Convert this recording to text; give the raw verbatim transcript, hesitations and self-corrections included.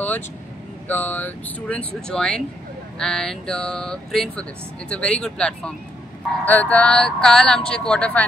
Urge uh, students to join and uh, train for this. It's a very good platform. आता काल आमचे quarter final.